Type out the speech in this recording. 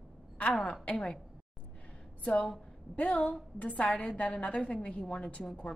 I don't know. Anyway, so Bill decided that another thing that he wanted to incorporate